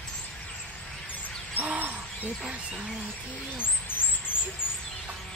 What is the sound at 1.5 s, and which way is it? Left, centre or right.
Bird, right.